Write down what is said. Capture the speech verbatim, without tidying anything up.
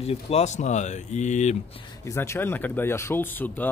Выглядит классно. И изначально, когда я шел сюда,